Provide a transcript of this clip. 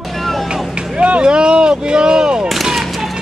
Cuidado, cuidado.